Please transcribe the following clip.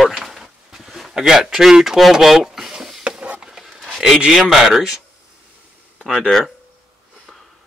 I got two 12-volt AGM batteries right there.